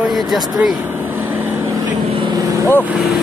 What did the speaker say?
You just three. Oh.